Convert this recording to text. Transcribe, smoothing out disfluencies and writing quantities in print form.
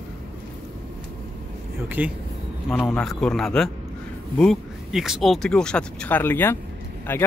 Yoki mana bunaqa ko'rinadi. Bu X6 ga o'xshatib chiqarilgan. Agar